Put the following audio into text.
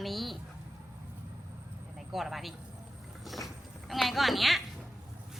นี้ อะไรก่อนละบาดนี้ ทำไงก่อนเนี้ย